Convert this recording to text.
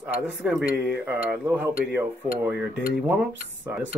This is going to be a little help video for your daily warm-ups. This